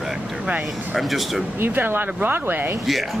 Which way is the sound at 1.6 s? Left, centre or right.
Right.